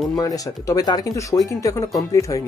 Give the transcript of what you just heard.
মোহনবাগানের সাথে। তবে তার কিন্তু সই কিন্তু এখনো কমপ্লিট হয়নি।